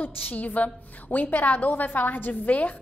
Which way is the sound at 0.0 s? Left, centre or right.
Left.